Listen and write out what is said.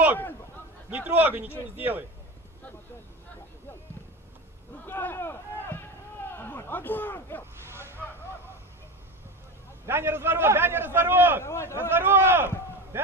Трогай! Не трогай, ничего не сделай. Даня, разворот! Даня, разворот! Разворот!